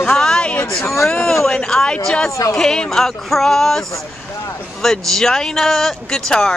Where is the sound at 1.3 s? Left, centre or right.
Centre.